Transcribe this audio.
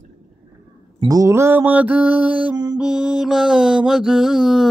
Bulamadım, bulamadım.